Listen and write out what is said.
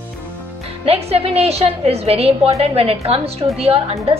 Next definition is very important when it comes to your understanding.